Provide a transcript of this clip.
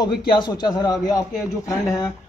अभी क्या सोचा सर आगे, आपके जो फ्रेंड हैं?